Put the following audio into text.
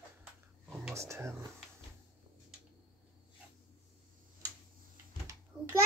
Almost 10. Okay.